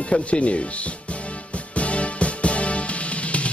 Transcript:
Continues.